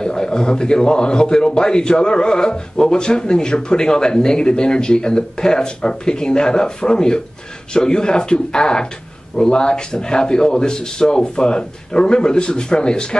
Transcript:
I hope they get along. I hope they don't bite each other. Well, what's happening is you're putting all that negative energy, and the pets are picking that up from you. So you have to act relaxed and happy. Oh, this is so fun. Now remember, this is the friendliest cat.